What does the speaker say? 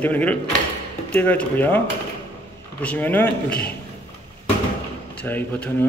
때문에 이걸 떼가지고요. 보시면은 여기, 자, 이 버튼을.